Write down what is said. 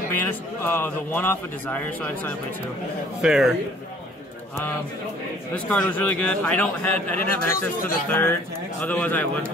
Banish the one off of Desire, so I decided to play two. Fair. This card was really good. I didn't have access to the third. Otherwise, I would.